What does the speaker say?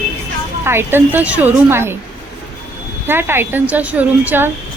टायटनचं showroom आहे. ह्या टायटनच्या शोरूमच्या.